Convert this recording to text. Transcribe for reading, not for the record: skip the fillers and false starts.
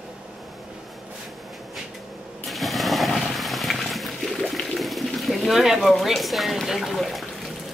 If you don't have a rinser, just do it.